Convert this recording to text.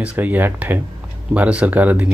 इसका ये एक्ट है, भारत सरकार अधिनियम।